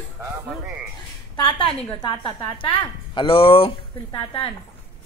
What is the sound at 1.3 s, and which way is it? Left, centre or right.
A woman's voice, left.